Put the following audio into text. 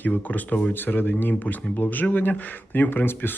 Які використовують всередині імпульсний блок живлення, то їм, в принципі,